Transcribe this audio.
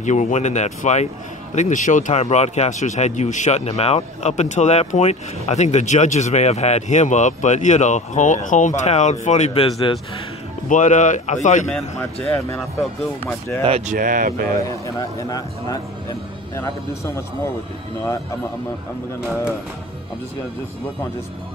You were winning that fight. I think the Showtime broadcasters had you shutting him out up until that point. I think the judges may have had him up, but, you know, hometown funny business. But I thought, yeah, man, my jab, man, I felt good with my jab. That jab, man. And I could do so much more with it. You know, I'm just gonna just look on just.